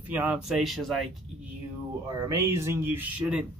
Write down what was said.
Fiance, she's like, you are amazing. You shouldn't